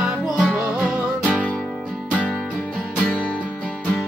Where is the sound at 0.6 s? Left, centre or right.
Centre.